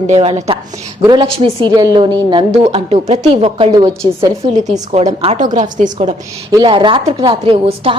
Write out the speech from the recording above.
ఉండేవాళ్ళట. గృహలక్ష్మి సీరియల్లోని నందు అంటూ ప్రతి ఒక్కళ్ళు వచ్చి సెల్ఫీలు తీసుకోవడం, ఆటోగ్రాఫ్స్ తీసుకోవడం, ఇలా రాత్రికి రాత్రే ఓ స్టార్.